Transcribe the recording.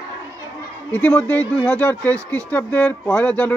ইতিমধ্যেই 2023 খ্রিস্টাব্দের 1 জানুয়ারি।